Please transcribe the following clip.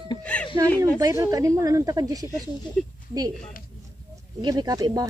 Nani yung viral ka animal, anong taka Jessica Soho? Di. Gabi kape ba?